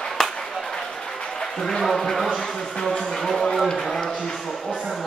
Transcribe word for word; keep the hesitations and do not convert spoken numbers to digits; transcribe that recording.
Trnava pre Košice strelcom gólu hráč číslo osem.